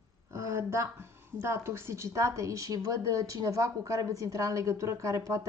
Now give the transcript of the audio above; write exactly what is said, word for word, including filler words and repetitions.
Da, da, toxicitate aici și văd cineva cu care veți intra în legătură care poate